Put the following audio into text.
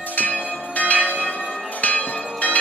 (no speech)